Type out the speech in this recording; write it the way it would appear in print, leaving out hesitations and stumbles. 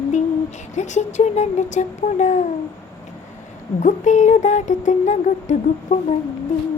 రక్షించు నన్ను చప్పున. గుప్పిళ్ళు దాటుతున్న గుట్టు గుప్పుమంది.